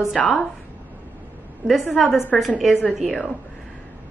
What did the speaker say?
Off. This is how this person is with you.